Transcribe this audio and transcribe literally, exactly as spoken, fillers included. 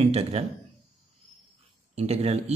Integral integral.